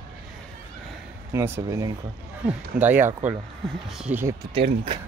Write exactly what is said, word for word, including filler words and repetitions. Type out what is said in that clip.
Nu se vede încă. Dar e acolo. E puternic.